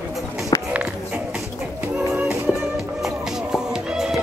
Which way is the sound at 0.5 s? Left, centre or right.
Left.